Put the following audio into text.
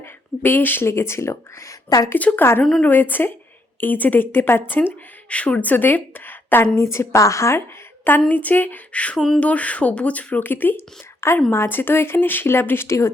বেশ লেগেছিল। তার কিছু কারণও রয়েছে। এই যে দেখতে পাচ্ছেন সূর্যদেব, তার নিচে পাহাড়, তার নিচে সুন্দর সবুজ প্রকৃতি, আর মাঝে তো এখানে শিলাবৃষ্টি হচ্ছে।